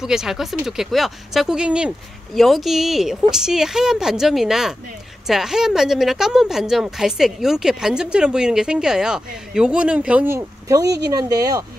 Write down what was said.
예쁘게 잘 컸으면 좋겠고요. 자, 고객님, 여기 혹시 하얀 반점이나 네. 자, 하얀 반점이나 까만 반점, 갈색 요렇게 반점처럼 보이는 게 생겨요. 네. 요거는 병이긴 한데요.